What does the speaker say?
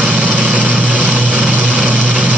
(no speech)